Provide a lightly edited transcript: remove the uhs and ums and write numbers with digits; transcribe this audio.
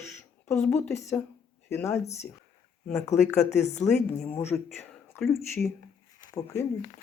Позбутися фінансів. Накликати злидні можуть ключі, покинуті.